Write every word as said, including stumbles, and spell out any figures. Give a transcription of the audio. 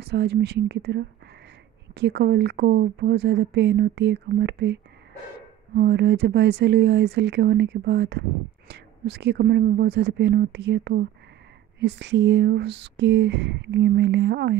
Massage machine की तरफ कि कवल को बहुत ज़्यादा पेन होती है कमर पे, और जब आइज़ल हुई, आइज़ल के होने के बाद उसकी कमर में बहुत ज़्यादा पेन होती है, तो इसलिए उसके लिए मैं ले आया।